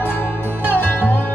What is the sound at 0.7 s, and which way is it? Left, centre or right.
Music, left.